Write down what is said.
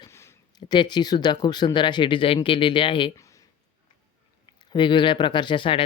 त्याचीसुद्धा खूप सुंदर अशी डिझाईन केलेली आहे. वेगवेगळ्या प्रकारच्या साड्या.